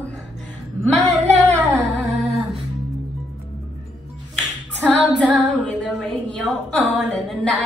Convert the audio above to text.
My love. Top down with the radio on and the night.